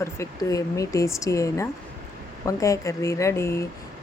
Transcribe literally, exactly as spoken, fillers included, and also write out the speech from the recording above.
Perfect, Emmy, tasty అయిన వంకాయ curry ready.